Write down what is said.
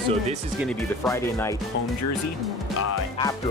So this is going to be the Friday night home jersey. After